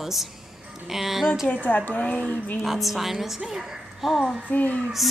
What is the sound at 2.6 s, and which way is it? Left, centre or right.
A woman's voice, centre.